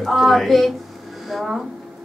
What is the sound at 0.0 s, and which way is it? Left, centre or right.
Speech, centre.